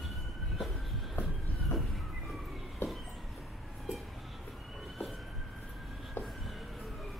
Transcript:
(no speech)